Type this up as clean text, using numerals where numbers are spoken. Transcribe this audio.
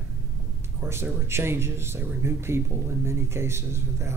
Of course, there were changes. There were new people in many cases without.